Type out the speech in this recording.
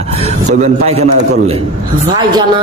কইবেন পায়খানা করলে। পায়খানা।